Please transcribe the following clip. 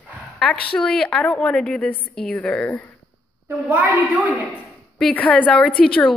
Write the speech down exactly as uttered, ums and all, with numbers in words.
Actually, I don't want to do this either. Then why are you doing it? Because our teacher